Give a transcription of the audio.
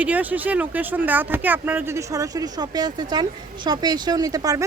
Video শেষে location দেওয়া থাকে, আপনারা যদি সরাসরি শপে আসতে চান শপে এসেও নিতে পারবেন।